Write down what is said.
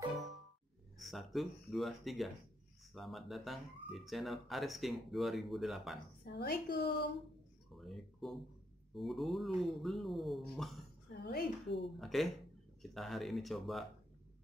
1, 2, 3. Selamat datang di channel Aries King 2008. Assalamualaikum. Assalamualaikum. Tunggu dulu, belum. Assalamualaikum. Oke, kita hari ini coba.